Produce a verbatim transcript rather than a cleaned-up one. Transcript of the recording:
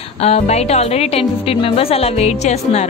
బయట already ten fifteen members అలా wait చేస్తున్నారు.